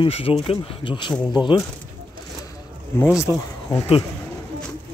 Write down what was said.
Жумушу жок экен, жакшы абалдагы Mazda 6.